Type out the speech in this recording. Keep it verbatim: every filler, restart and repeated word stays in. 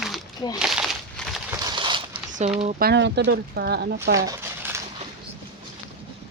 Okay. So, paano na to, Dol? Pa, ano pa?